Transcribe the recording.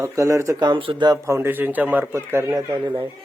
कलरचं काम सुद्धा फाउंडेशनच्या मार्फत करण्यात आलेलं आहे.